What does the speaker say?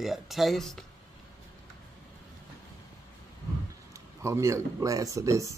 Yeah, taste. Pour me a glass of this.